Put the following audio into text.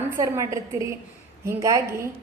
Answer ಮಾಡಿರ್ತೀರಿ. ಹೀಗಾಗಿ.